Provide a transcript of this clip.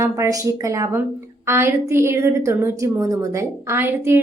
പഴശ്ശി കലാപം 1793 മുതൽ.